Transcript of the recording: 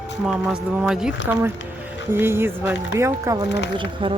Мама з двома дітками. Її звати Білка, вона дуже хороша.